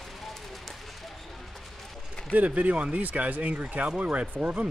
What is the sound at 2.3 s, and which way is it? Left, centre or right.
Speech, right.